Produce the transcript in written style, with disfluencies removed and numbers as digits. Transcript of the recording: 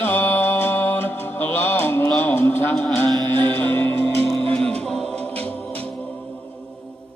Gone a long, long time.